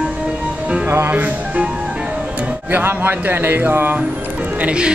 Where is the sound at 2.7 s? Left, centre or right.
Right.